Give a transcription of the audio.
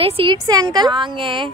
ये सीड्स है अंकल, भांग है।